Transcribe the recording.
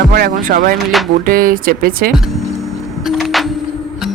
তারপর এখন সবাই মিলে বোটে চেপেছে।